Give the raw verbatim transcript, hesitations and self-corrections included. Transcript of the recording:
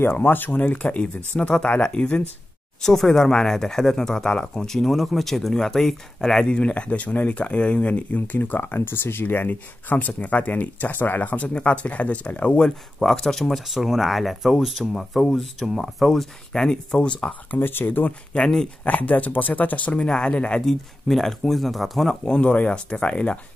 الماتش. هنالك events، نضغط على events، سوف يظهر معنا هذا الحدث. نضغط على continue. هنا كما تشاهدون يعطيك العديد من الأحداث. هنالك يعني يمكنك أن تسجل يعني خمسة نقاط، يعني تحصل على خمسة نقاط في الحدث الأول وأكثر، ثم تحصل هنا على فوز ثم فوز ثم فوز، يعني فوز آخر. كما تشاهدون يعني أحداث بسيطة تحصل منها على العديد من ال coins. نضغط هنا وانظر يا أصدقائي إلى.